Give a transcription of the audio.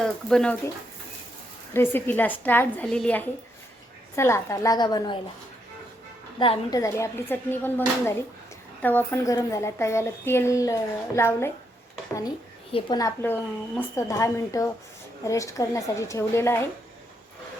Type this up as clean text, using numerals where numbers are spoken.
बनवते. रेसिपीला स्टार्ट झालेली आहे. चला आता लागा बनवायला. 10 मिनटं झाली, आपली चटणी पण बनवून झाली. तवा पण गरम झाला, तव्याला तेल लावलं आहे आणि हे पण आपलं मस्त 10 मिनटं रेस्ट करण्यासाठी ठेवलेलं आहे.